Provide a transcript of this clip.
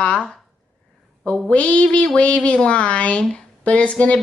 A wavy, wavy line, but it's going to